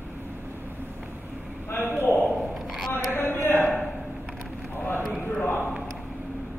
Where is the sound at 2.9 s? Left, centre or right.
Left.